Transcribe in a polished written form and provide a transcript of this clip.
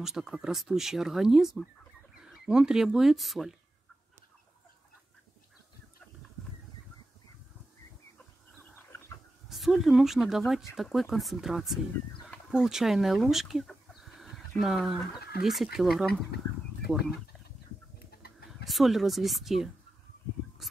Что как растущий организм, он требует соль. Соль нужно давать в такой концентрации. Пол чайной ложки на 10 килограмм корма. Соль развести в